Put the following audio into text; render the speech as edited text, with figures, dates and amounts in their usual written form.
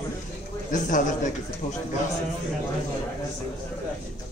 This is how this deck is supposed to go.